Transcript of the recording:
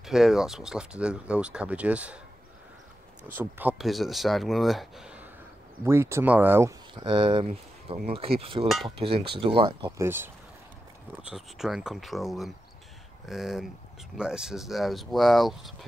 Imperial, that's what's left of those cabbages. Got some poppies at the side. I'm going to weed tomorrow, but I'm going to keep a few of the poppies in because I do like poppies. But just try and control them. Some lettuces there as well.